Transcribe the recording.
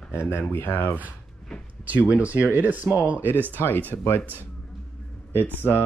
And then we have two windows here. It is small, it is tight, but it's